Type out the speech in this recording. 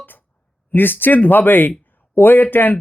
নিশ্চিতভাবেই wait and.